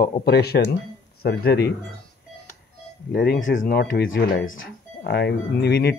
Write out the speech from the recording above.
Operation, surgery, larynx is not visualized. We need.